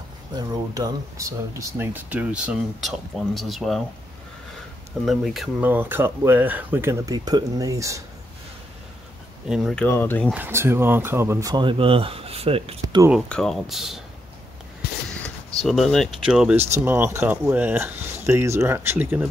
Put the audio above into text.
They're all done, so I just need to do some top ones as well, and then we can mark up where we're going to be putting these in regarding to our carbon fibre effect door cards. So the next job is to mark up where these are actually going to